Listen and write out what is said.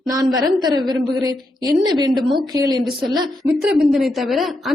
நான் வரம் தர விரும்புகிறேன், என்ன வேண்டுமோ கேள் என்று சொல்ல மித்ரபிந்தனை தவிர